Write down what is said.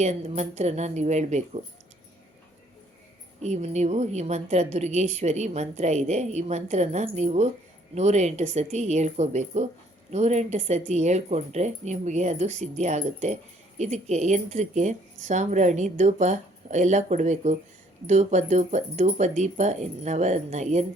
ಮಂತ್ರನ ನೀವು ಹೇಳಬೇಕು. ನೀವು ಈ ಮಂತ್ರ, ದುರ್ಗೇಶ್ವರಿ ಮಂತ್ರ ಇದೆ, ಈ ಮಂತ್ರನ ನೀವು 108 ಸತಿ ಹೇಳ್ಕೋಬೇಕು. 108 ಸತಿ ಹೇಳ್ಕೊಂಡ್ರೆ ನಿಮಗೆ ಅದು ಸಿದ್ಧಿ ಆಗುತ್ತೆ. ಇದಕ್ಕೆ ಯಂತ್ರಕ್ಕೆ ಸಾಂಬ್ರಾಣಿ ಧೂಪ ಎಲ್ಲ ಕೊಡಬೇಕು. ಧೂಪ ಧೂಪ ಧೂಪ ದೀಪ ನವ.